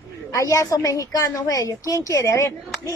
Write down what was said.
Allá esos mexicanos bellos. ¿Quién quiere? A ver.